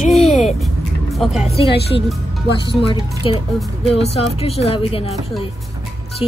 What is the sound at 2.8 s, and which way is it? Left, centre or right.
Speech, centre.